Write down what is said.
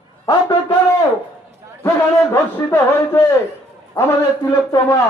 আপনি কেন সেখানে ধর্ষিত হয়েছে আমাদের তিলোত্তমা?